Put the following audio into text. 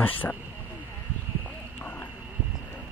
ました。